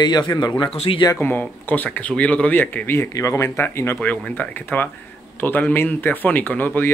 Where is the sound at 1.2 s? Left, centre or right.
Left.